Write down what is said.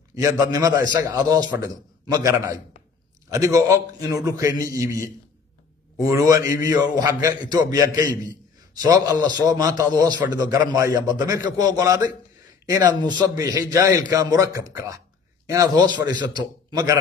Iyo dadnimada isaga aad hoos fadhido ma garanayo, adigoo og inuu dhulkeennii iibiyey, uu yidhi waan iibiyey oo waxaa Etoobiya ka iibiyey. Sabab alla soo maanta aduu hoos fadhido garan maayaanba damiirka ku ogolaaday inaad Muuse Biixi jaahilka murakabka ah inaad hoos fadhiisato ma garan.